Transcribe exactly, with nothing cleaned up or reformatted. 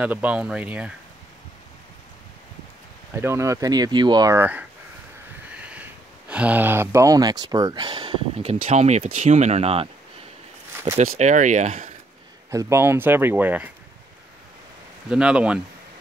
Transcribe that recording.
Another bone right here. I don't know if any of you are a bone expert and can tell me if it's human or not, but this area has bones everywhere. There's another one.